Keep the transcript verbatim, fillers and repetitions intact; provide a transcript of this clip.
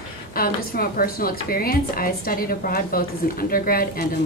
Um, just from a personal experience, I studied abroad both as an undergrad and in